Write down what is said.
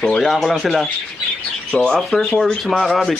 So hayaan ko lang sila. So after 4 weeks mga kabit,